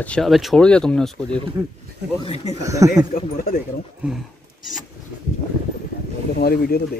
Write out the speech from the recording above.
अच्छा अबे छोड़ दिया तुमने उसको, देखो। वो नहीं, इसका बुरा देख रहा हूँ। तो तुम्हारी वीडियो तो देख।